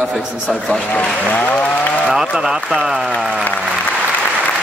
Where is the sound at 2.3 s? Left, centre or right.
Centre.